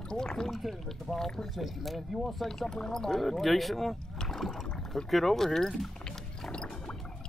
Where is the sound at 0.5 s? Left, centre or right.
Centre.